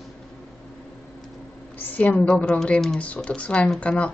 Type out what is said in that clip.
Всем доброго времени суток, с вами канал